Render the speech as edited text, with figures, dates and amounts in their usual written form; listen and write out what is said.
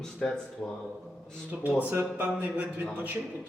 Мистецтво, спорт. Тобто це певний вид відпочинку.